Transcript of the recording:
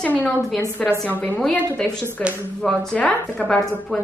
Minut, więc teraz ją wyjmuję. Tutaj wszystko jest w wodzie, taka bardzo płynna.